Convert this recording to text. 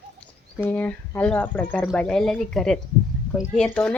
ને હાલો આપણે ઘર બાજુ આવેલા, ઘરે કોઈ હે તો.